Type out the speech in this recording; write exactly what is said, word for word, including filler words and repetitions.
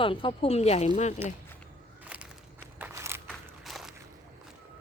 ก่อนเขาพุ่มใหญ่มากเลย